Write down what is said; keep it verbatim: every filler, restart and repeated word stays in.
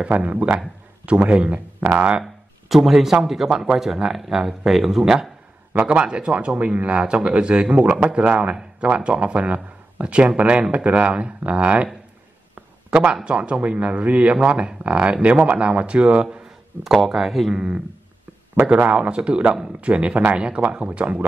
Phần bức ảnh chụp màn hình này. Đấy. Chụp màn hình xong thì các bạn quay trở lại à, về ứng dụng nhé. Và các bạn sẽ chọn cho mình là trong cái ở dưới cái mục là background này, các bạn chọn vào phần là transparent background nhé. Đấy. Các bạn chọn cho mình là re-upload này. Đấy. Nếu mà bạn nào mà chưa có cái hình background, nó sẽ tự động chuyển đến phần này nhé, các bạn không phải chọn mục.